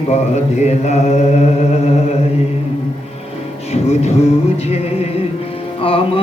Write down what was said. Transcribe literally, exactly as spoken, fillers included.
বদলায় শুধু যে আমার।